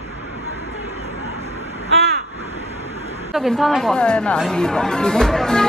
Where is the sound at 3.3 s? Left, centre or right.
Centre.